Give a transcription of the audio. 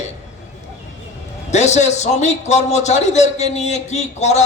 দেশের শ্রমিক কর্মচারীদেরকে নিয়ে কি করা।